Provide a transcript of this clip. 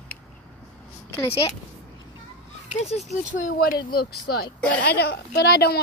Can I see it? This is literally what it looks like, but I don't.